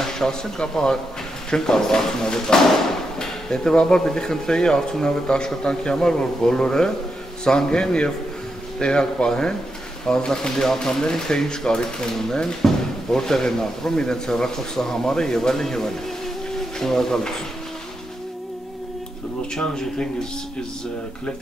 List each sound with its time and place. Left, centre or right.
0.0 s speech: centre
19.5 s speech: centre